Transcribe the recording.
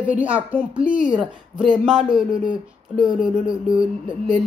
Venu accomplir vraiment le.